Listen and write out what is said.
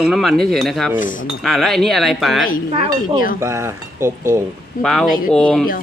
ลงน้ำมันเฉยๆนะครับ แล้วอันนี้อะไรป๋า ปลาอบโอ่ง ปลาอบโอ่ง ปลาอบโอ่ง